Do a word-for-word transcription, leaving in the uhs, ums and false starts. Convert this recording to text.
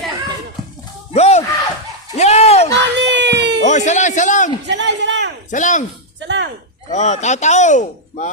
Go! Yo! Oh, isa lang, isa lang. Isa lang, isa lang. Isa lang. Isa lang. Oh, tao-tao.